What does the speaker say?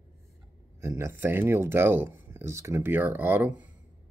And Nathaniel Dell is going to be our auto.